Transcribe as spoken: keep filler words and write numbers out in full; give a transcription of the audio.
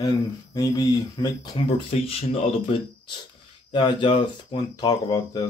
And maybe make conversation a little bit. Yeah, I just want to talk about this.